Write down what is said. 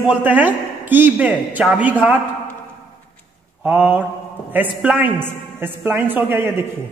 बोलते हैं की बे, चाबी घाट। और स्प्लाइंस, स्प्लाइंस हो गया ये देखिए।